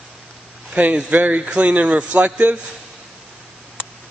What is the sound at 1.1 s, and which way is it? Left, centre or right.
A man's voice, right.